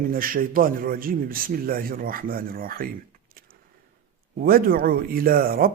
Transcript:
Mineşşeytanirracim. Bismillahirrahmanirrahim. Ved'u ila.